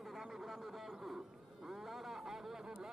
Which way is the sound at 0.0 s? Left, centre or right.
Centre.